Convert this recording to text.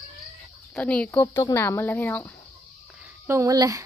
ตอนนี้กบตกน้ำหมดแล้วพี่น้อง ลงหมดแล้ว